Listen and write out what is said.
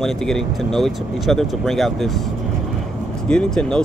Wanting to getting to know each other to bring out this, getting to know.